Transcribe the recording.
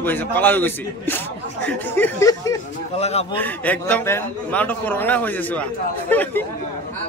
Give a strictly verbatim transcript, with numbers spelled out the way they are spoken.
কলা হৈ গৈছে। কলা কাপোৰ। একদম মানুহটো ৰঙা হৈছে চোৱা।